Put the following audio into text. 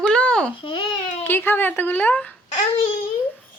গুলো? হ্যাঁ। কে খাবে এতগুলো? আমি।